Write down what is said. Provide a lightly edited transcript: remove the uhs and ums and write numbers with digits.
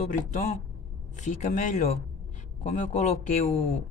Sobretom, fica melhor. Como eu coloquei o